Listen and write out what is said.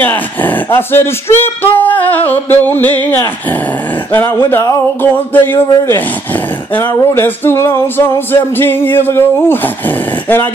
I said the strip club don't. And I went to Alcorn State University and I wrote that student loan song 17 years ago. And I